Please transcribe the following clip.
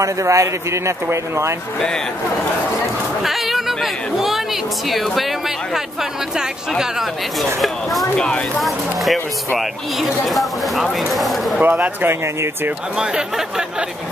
Wanted to ride it if you didn't have to wait in line? Man. I don't know if I wanted to, but I might have had fun once I actually got on it. Feel well, guys. It was fun. I mean, well, that's going on YouTube. I might not even.